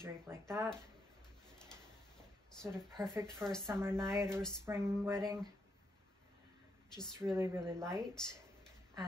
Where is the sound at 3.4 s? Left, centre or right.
Centre.